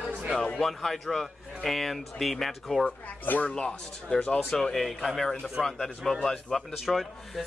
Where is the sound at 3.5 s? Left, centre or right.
Left.